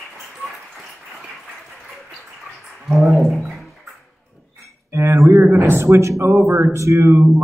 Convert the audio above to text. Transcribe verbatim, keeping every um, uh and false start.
All right. And we are going to switch over to